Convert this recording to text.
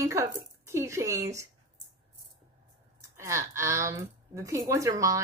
Cup keychains. The pink ones are mine.